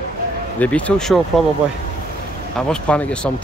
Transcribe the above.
The Beatles show probably. I was planning to get some.